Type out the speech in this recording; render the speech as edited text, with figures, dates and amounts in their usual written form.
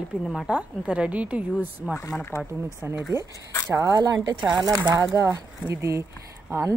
కలిపిందన్నమాట. ఇంకా ready to use అన్నమాట మన పాటింగ్ మిక్స్ అనేది. చాలా అంటే చాలా బాగా ఇది.